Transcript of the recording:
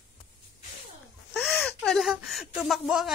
Wala, tumakbo ang